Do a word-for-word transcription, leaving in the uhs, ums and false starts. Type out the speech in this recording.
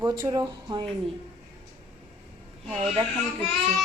বছরও হয়নি। হ্যাঁ, এরকম কিছু।